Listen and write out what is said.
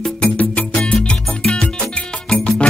(no speech)